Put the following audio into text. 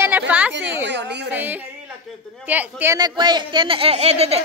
Tiene fácil. Sí. Tiene cuello, tiene.